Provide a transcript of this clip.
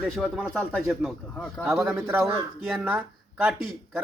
त्याशिवाय तुम्हाला चालताच येत नव्हतं. हा, हा बघा मित्रांनो की यांना काठी.